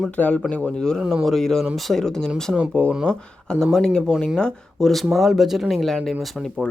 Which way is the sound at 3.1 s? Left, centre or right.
Centre.